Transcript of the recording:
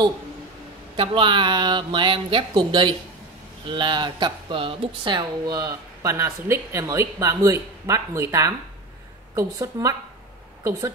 Cặp loa mà em ghép cùng đây là cặp bookshelf Panasonic MX30 bass 18, công suất max, công suất.